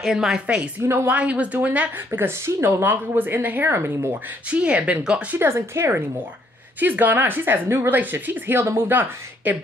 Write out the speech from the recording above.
In my face. You know why he was doing that? Because she no longer was in the harem anymore. She had been gone. She doesn't care anymore. She's gone on. She has a new relationship. She's healed and moved on. It